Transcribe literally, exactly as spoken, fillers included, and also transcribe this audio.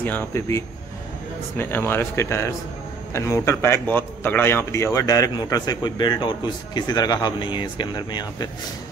यहाँ पे भी इसमें M R F के tyres and motor pack बहुत तगड़ा यहाँ पे दिया हुआ है। डायरेक्ट मोटर से कोई बेल्ट और कुछ किसी तरह का हब नहीं है इसके अंदर में यहाँ पे।